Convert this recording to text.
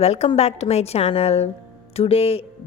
Welcome back to my channel. Today